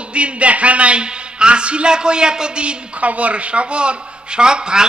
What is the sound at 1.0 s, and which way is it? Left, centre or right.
A man's voice, right.